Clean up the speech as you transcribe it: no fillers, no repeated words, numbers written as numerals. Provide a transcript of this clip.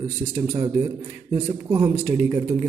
Systems are there, इन सबको हम study करते हैं, उनके।